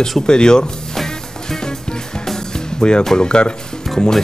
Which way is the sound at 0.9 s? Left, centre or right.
Centre.